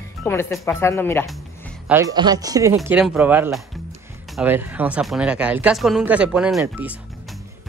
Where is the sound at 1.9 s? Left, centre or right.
Centre.